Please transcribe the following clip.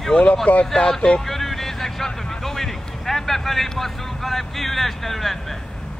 Jól akartátok. Körülnézek, stb. Dominik, nem befelé passzolunk, hanem ki üres területbe.